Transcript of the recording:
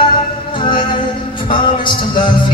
I promise to love.